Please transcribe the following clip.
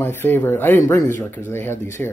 My favorite. I didn't bring these records. They had these here.